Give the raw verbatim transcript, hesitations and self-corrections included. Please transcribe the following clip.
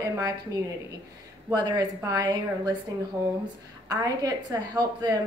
In my community, whether it's buying or listing homes, I get to help them.